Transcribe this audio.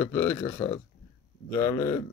בפרק 1, ד'.